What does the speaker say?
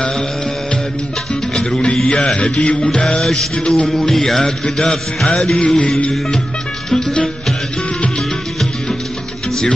اعذروني يا أهلي ولاش تلوموني هكذا في حالي. سيروا.